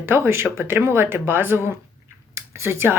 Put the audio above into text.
Того, щоб отримувати базову соціальну.